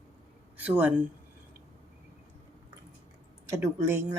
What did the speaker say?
ส่วน กระดูกเล้ง